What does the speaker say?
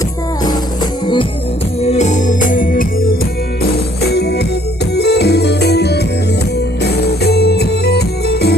(no speech)